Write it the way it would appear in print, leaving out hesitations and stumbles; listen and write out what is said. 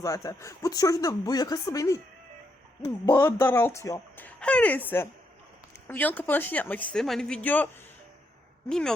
Zaten. Bu tişörtün de bu yakası beni daraltıyor. Her neyse. Videonun kapanışını yapmak istedim. Hani video bilmiyorum.